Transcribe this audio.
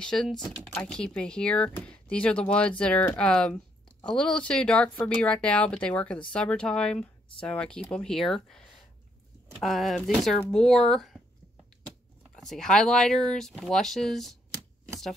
I keep it here. These are the ones that are a little too dark for me right now, but they work in the summertime, so I keep them here. These are more, let's see, highlighters, blushes, stuff.